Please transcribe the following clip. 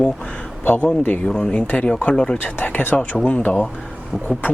버건디 이런 인테리어 컬러를 채택해서 조금 더 고풍.